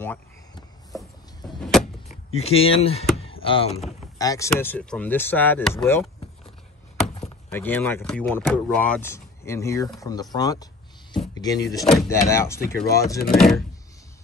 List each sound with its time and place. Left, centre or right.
0.0 s a sound: centre
2.3 s speech: centre
7.2 s speech: centre
10.3 s a sound: centre
11.7 s speech: centre
12.5 s speech: left
13.4 s speech: centre